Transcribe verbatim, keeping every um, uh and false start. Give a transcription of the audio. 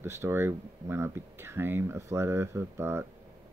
The story when I became a flat earther, but.